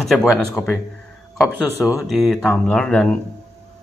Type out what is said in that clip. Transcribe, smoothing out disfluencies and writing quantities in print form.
Bukan es kopi, kopi susu di tumbler dan.